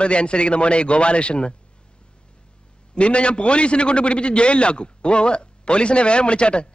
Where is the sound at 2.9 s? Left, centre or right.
Left.